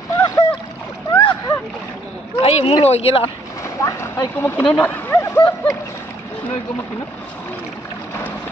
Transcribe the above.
ꯑꯩ ꯑꯃꯨꯛ ꯂꯣꯏꯒꯦ ꯂꯥꯛꯑꯣ꯫ ꯑꯩ ꯀꯨꯝꯃꯛꯈꯤꯅꯨ ꯅꯣꯏ꯫ ꯅꯣꯏ ꯀꯨꯝꯃꯛꯈꯤꯅꯨ꯫